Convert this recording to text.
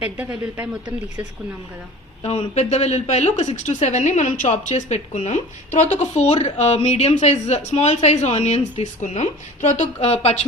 పెద్ద వెల్లుల్లిపాయ మొత్తం తీసేసుకున్నాం కదా. అవును, పెద్ద వెల్లుల్లిపాయలు ఒక 6 to 7 మనం చాప్ చేసి పెట్టుకున్నాం. తర్వాత ఒక 4 medium size small size onions తీసుకున్నాం. తర్వాత పచ్చి.